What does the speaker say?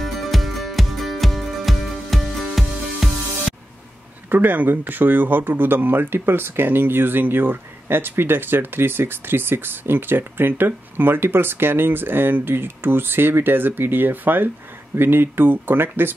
Today I'm going to show you how to do the multiple scanning using your HP DeskJet 3636 inkjet printer. Multiple scannings, and to save it as a PDF file, we need to connect this